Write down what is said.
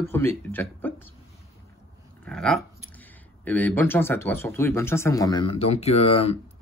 Le premier jackpot. Voilà. Et bien, bonne chance à toi surtout et bonne chance à moi-même. Donc,